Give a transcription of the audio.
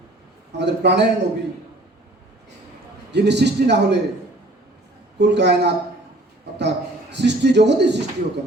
আমাদের প্রাণের নবী, যিনি সৃষ্টি না হলে কুল কায়নাত অর্থাৎ সৃষ্টি জগতই সৃষ্টি হতো না।